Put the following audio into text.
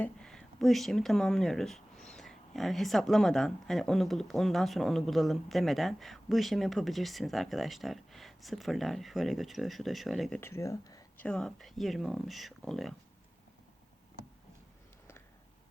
Bu işlemi tamamlıyoruz. Yani hesaplamadan, hani onu bulup ondan sonra onu bulalım demeden bu işlemi yapabilirsiniz arkadaşlar. Sıfırlar şöyle götürüyor, şu da şöyle götürüyor. Cevap 20 olmuş oluyor.